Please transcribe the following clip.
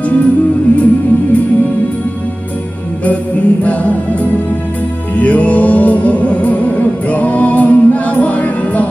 To me, but now you're gone. Now I